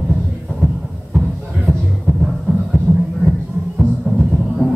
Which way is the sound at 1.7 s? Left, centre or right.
Centre.